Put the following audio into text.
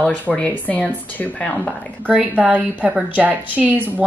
$2.48, 2-pound bag. Great value pepper jack cheese,